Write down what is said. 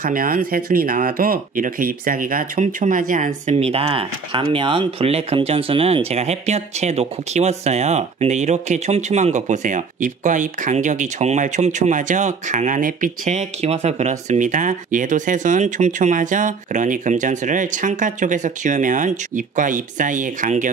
하면 새순이 나와도 이렇게 잎사귀가 촘촘하지 않습니다. 반면 블랙 금전수는 제가 햇볕에 놓고 키웠어요. 근데 이렇게 촘촘한 거 보세요. 잎과 잎 간격이 정말 촘촘하죠? 강한 햇빛에 키워서 그렇습니다. 얘도 새순 촘촘하죠? 그러니 금전수를 창가 쪽에서 키우면 잎과 잎 사이의 간격이